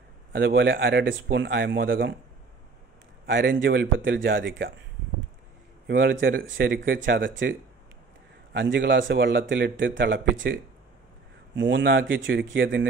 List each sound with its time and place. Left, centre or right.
0.3 s a man's voice: right
3.3 s a man's voice: right
5.9 s a man's voice: right
8.5 s a man's voice: right